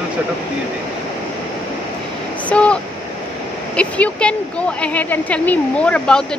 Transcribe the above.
Set up these days. So, if you can go ahead and tell me more about the